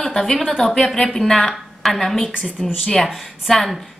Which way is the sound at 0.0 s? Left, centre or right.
Centre.